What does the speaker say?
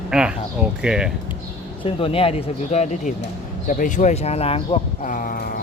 อ่ะ ครับ โอเค ซึ่งตัวเนี้ย diesel filter additive เนี่ยจะไปช่วยชะล้างพวก